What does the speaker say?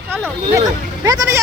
চলো ভেতরে।